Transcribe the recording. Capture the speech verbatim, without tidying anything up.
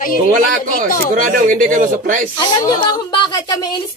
Kung wala ako, siguradong hindi kayo masurprise. Alam niyo ba kung bakit kami.